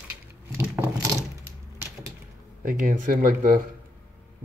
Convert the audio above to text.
Again, same like the